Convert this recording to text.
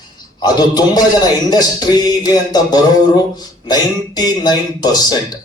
ಅದು ತುಂಬಾ ಜನ ಇಂಡಸ್ಟ್ರಿಗೆ ಅಂತ ಬರೋರು 99%.